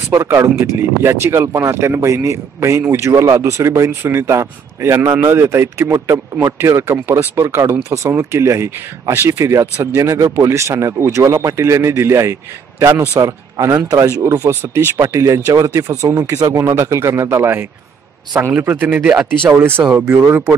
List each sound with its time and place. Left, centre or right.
0.1 s speech: right
14.5 s speech: right
19.6 s speech: right
19.9 s speech: centre